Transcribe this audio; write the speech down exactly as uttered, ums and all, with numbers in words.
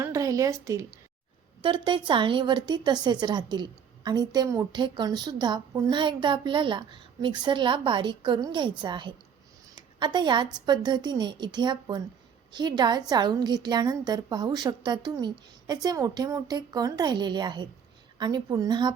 राहिले असतील तर ते चाळणीवरती तसेच राहतील आणि ते मोठे कणसुद्धा पुन्हा एकदा आपल्याला मिक्सरला बारीक करून घ्यायचं आहे. आता याच पद्धतीने इथे आपण ही डाळ चाळून घेतल्यानंतर पाहू शकता तुम्ही याचे मोठे मोठे कण राहिलेले आहेत आणि पुन्हा.